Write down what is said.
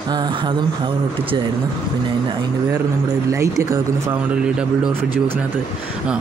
അതും അവർ ഒട്ടിച്ചതായിരുന്നു. പിന്നെ അതിന്റെ വേറെ നമ്മുടെ ലൈറ്റൊക്കെ വെക്കുന്ന ഭാഗമുണ്ടല്ലോ double door fridge ബോക്സിനകത്ത്.